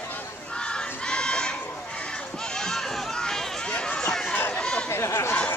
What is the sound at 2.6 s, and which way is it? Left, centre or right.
Run, centre.